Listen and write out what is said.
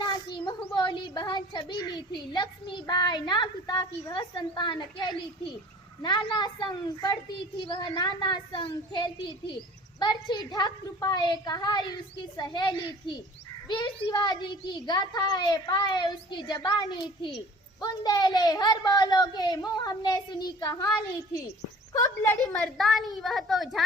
की मुँह बोली बहन छबीली थी। लक्ष्मी बाई नाम पिता की, वह संतान अकेली थी। नाना संग पढ़ती थी वह, नाना संग खेलती थी। बरछी ढाक कृपाए कहारी उसकी सहेली थी। वीर शिवाजी की गाथाएं पाए उसकी जबानी थी। बुंदेले हर बोलों के मुंह हमने सुनी कहानी थी। खूब लड़ी मर्दानी वह तो।